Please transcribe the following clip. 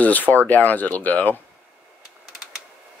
This is as far down as it'll go.